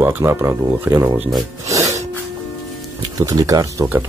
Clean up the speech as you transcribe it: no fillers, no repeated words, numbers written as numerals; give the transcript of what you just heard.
Окна продуло, хрен его знает. Тут лекарство, которое